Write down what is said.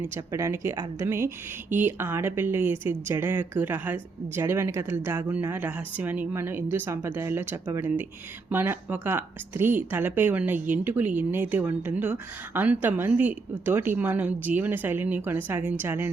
చెప్పడానికి అర్థమే ఈ ఆడపిల్ల వేసే జడ వెనకతలు దాగున్న రహస్యం అని మన హిందూ సాంప్రదాయాల్లో చెప్పబడింది. మన ఒక స్త్రీ తలపై ఉన్న ఎంటుకలు ఎన్నైతే ఉంటుందో అంతమంది తోటి మనం జీవన శైలిని కొనసాగించాలి.